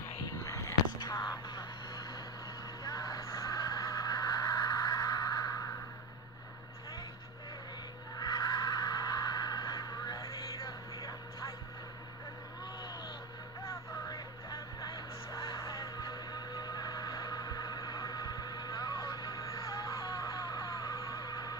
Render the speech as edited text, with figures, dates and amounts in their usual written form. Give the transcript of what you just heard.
Has come. Yes. Take me. I'm ready to be a titan and rule every dimension. No, no!